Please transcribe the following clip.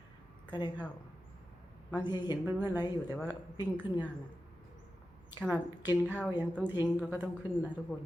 ก็ได้เข้า บางทีเห็นเพื่อนๆไลฟ์อยู่แต่ว่าวิ่งขึ้นงานอะ ขนาดกินข้าวยังต้องทิ้งแล้วก็ต้องขึ้นนะทุกคน